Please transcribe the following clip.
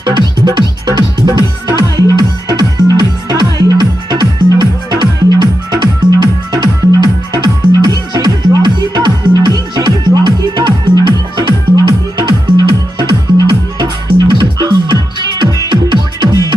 Mixed by DJ Rocky Babu, DJ Rocky Babu, DJ Rocky Babu.